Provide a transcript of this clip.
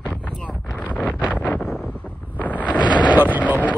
Love you, Mum.